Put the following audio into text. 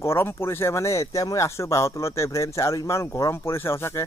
গৰম পৰিছে, মানে এতিয়া মই আছোঁ বাঁহৰ তলতে ফ্ৰেণ্ডছ, আৰু ইমান গৰম পৰিছে সঁচাকৈ।